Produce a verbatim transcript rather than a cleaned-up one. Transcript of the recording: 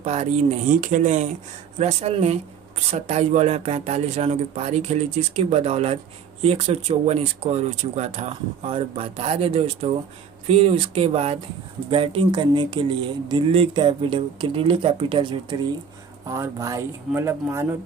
पारी नहीं खेले हैं। रसल ने सत्ताईस बॉल में पैंतालीस रनों की पारी खेली, जिसकी बदौलत एक सौ चौवन स्कोर हो चुका था। और बता दें दोस्तों, फिर उसके बाद बैटिंग करने के लिए दिल्ली कैपिटल दिल्ली कैपिटल्स उतरी और भाई मतलब मानो।